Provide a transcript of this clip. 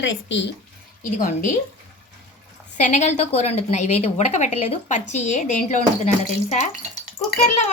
Recipe ఇదిగోండి, శనగలతో కూర వండుతున్నా. ఇవైతే ఉడకబెట్టలేదు, పచ్చియే. దేంట్లో వండుతున్నానో తెలుసా? కుక్కర్లో.